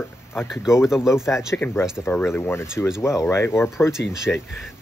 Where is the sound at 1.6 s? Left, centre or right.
Left.